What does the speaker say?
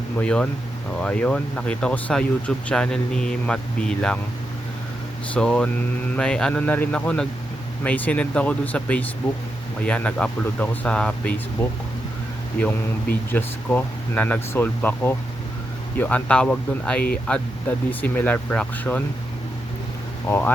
Mo yon. O, ayun, nakita ko sa YouTube channel ni Math Bilang. So, may ano na rin ako, may sinend ako dun sa Facebook. Ayan, nag-upload ako sa Facebook yung videos ko na nag-solve ako. Yung ang tawag dun ay add the dissimilar fraction. O,